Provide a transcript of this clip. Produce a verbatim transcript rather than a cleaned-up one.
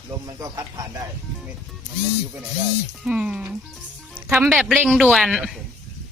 ลมมันก็พัดผ่านได้ไม่มันไม่ปลิวไปไหนได้ อืม ทำแบบเร่งด่วน ครับผม